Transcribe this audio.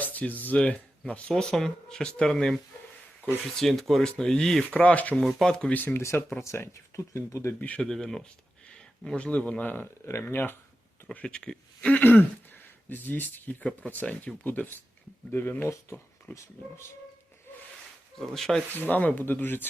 З насосом шестерним коефіцієнт корисної дії в кращому випадку 80%. Тут він буде більше 90%. Можливо, на ремнях трошечки з'їсть кілька процентів, буде в 90 плюс-мінус. Залишайтесь з нами, буде дуже цікаво.